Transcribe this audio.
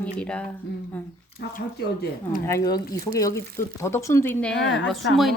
일이라. 아, 갔지 어제. 아, 여기 이 속에 여기 또 더덕순도 있네. 뭐 네, 아직 숨어.